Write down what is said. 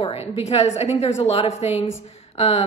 Because I think there's a lot of things.